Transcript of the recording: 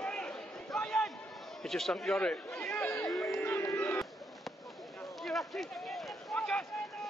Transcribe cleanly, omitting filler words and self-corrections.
He just hasn't got it.